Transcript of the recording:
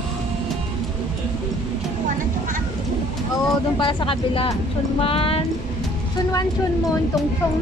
Oo, doon pala sa kabila. Tsuen Wan, Chunwan, Chunmun, Tung Chung.